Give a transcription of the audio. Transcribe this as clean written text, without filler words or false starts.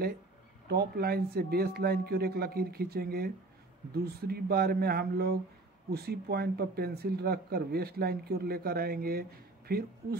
Top line से base line की ओर एक लकीर खींचेंगे। दूसरी बार में हम लोग उसी पॉइंट पर पेंसिल रखकर वेस्ट लाइन की ओर लेकर आएंगे। फिर उस